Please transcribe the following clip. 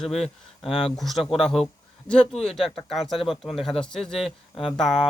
হিসেবে ঘোষণা করা হোক। যেহেতু এটা একটা কালচারে বর্তমানে দেখা যাচ্ছে যে দা।